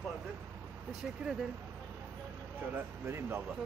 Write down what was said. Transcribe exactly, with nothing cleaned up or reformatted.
Teşekkür ederim. Şöyle vereyim de abla.